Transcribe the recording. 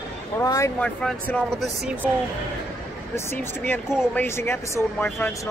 Alright, my friends, this seems to be a cool, amazing episode, my friends.